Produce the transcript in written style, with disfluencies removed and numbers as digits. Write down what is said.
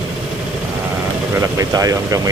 Maglalakbay tayo hanggang